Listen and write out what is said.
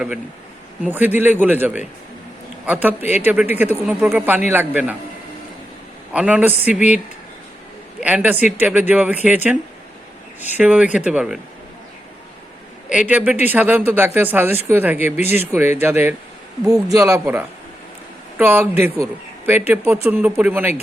পারবেন, মুখে দিলে গলে যাবে। অর্থাৎ এই ট্যাবলেটটি খেতে কোনো প্রকার পানি লাগবে না। অন্যান্য সিভিট অ্যান্টাসিড ট্যাবলেট যেভাবে খেয়েছেন সেভাবে খেতে পারবেন। এই ট্যাবলেটটি সাধারণত ডাক্তার সাজেস্ট করে থাকে, বিশেষ করে যাদের বুক জ্বলা পড়া, টক ঢেকুর, পেটে প্রচণ্ড পরিমাণে।